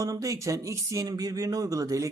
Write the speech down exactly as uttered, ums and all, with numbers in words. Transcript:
Konumdayken X, Y'nin birbirine uyguladığı